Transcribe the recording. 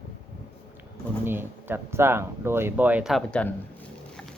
รุ่นนี้จัดสร้างโดยบอยท่าประจัน